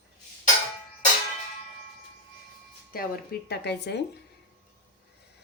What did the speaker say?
त्यावर पीठ टाकायचं आहे.